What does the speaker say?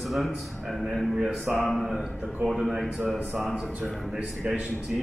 Incident, and then we assign the coordinator assigns it to an investigation team.